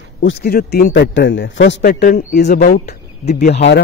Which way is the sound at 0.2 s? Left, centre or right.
Left.